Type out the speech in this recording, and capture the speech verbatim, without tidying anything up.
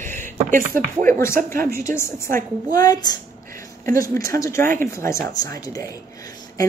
It's the point where sometimes you just, it's like, what? And there's been tons of dragonflies outside today. And